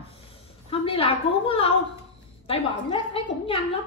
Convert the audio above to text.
Không đi làm cũng không có lâu, tại bận á, thấy cũng nhanh lắm.